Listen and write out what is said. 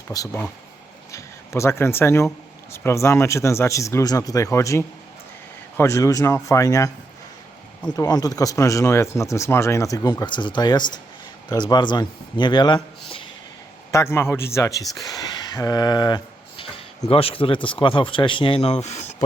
Sposób. O. Po zakręceniu sprawdzamy, czy ten zacisk luźno tutaj chodzi. Chodzi luźno, fajnie. On tu tylko sprężynuje na tym smarze i na tych gumkach, co tutaj jest. To jest bardzo niewiele. Tak ma chodzić zacisk. Gość, który to składał wcześniej, no.